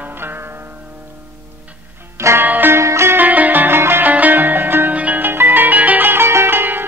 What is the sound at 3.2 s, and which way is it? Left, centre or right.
Music, right.